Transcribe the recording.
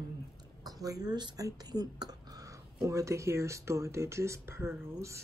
Claire's, I think, or the hair store. They're just pearls.